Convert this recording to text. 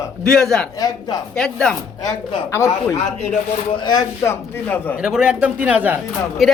2000। একদম। একদম। একদম। আবার কই? আর এটা পড়বো একদম 3000। এটা পড়বে একদম 3000। 3000। এটা।